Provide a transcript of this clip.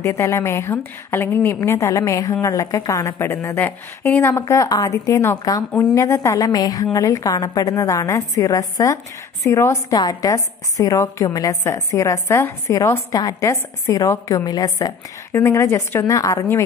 മധ്യതല മേഘം അല്ലെങ്കിൽ നിമ്നതല മേഘങ്ങളിലൊക്കെ കാണപ്പെടുന്നത്. ഇനി നമുക്ക് ആദ്യത്തെ നോക്കാം. ഉന്നതതല മേഘങ്ങളിൽ കാണപ്പെടുന്നതാണ് cirrus, cirrostratus, cirrocumulus. Cirrus, cirrostratus, cirrocumulus. ഇത് നിങ്ങൾ ജസ്റ്റ് ഒന്ന് അറിഞ്ഞു.